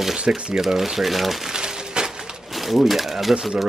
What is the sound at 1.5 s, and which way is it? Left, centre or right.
Crumpling, right.